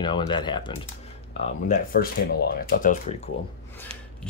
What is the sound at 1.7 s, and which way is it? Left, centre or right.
Speech, left.